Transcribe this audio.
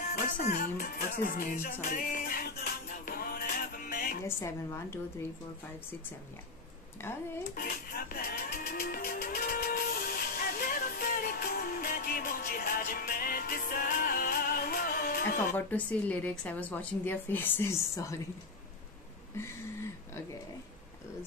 What's the name? What's his name? Sorry. Yes, 7 1 2 3 4 5 6 7. Yeah. Okay. I forgot to see lyrics. I was watching their faces. Sorry. Okay.